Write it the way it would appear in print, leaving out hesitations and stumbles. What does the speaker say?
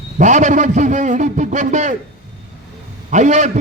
பாபர் மசூதியை இடித்துக் கொண்டு அயோத்தி.